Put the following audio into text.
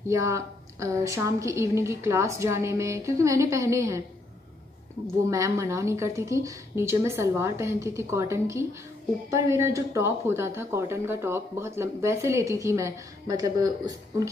या शाम की इवनिंग की क्लास जाने में, क्योंकि मैंने पहने हैं। वो मैम मना नहीं करती थी। नीचे मैं सलवार पहनती थी कॉटन की, ऊपर मेरा जो टॉप होता था कॉटन का टॉप, बहुत वैसे लेती थी मैं, मतलब उनकी।